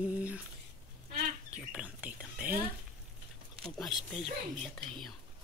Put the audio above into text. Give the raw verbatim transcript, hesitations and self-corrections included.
Que eu plantei também. Ó, mais pés de pimenta aí, ó.